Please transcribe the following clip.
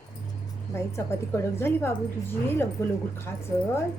बाई, चपाती कडक झाली बाबू तुझी, लवकर लवकर खा चल.